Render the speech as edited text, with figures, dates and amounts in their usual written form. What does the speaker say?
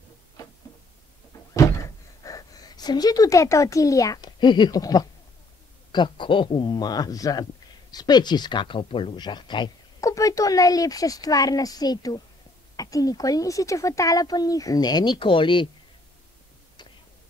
Sem že tu, teta Otilija? Pa kako umazan. Spet si skakal po lužah, kaj? Ko pa je to najlepša stvar na svetu. A ti nikoli nisi čefotala po njih? Ne, nikoli.